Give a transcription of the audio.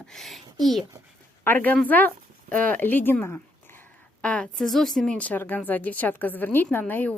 І органза лідіна. Це зовсім інша органза. Дівчатка, зверніть на неї.